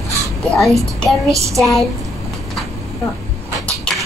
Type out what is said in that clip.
Det er sticker bestellen.